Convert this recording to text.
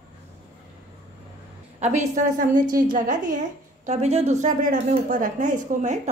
अभी इस तरह से हमने चीज़ लगा दिया है। तो अभी जो दूसरा ब्रेड हमें ऊपर रखना है इसको मैं।